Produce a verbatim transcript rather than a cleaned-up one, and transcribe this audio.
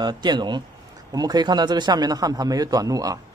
电容。我们可以看到这个下面的焊盘没有短路啊。